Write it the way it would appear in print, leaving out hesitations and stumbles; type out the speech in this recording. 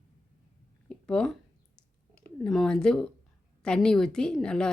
இப்போது நம்ம வந்து தண்ணி ஊற்றி நல்லா.